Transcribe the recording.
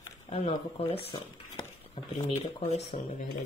A nova coleção. A primeira coleção, na verdade.